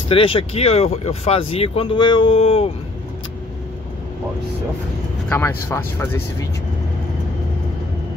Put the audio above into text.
Trecho aqui eu fazia quando eu... Ficar mais fácil de fazer esse vídeo.